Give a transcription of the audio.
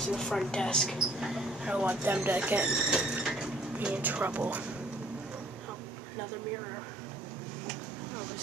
To the front desk. I don't want them to get me in trouble. Oh, another mirror.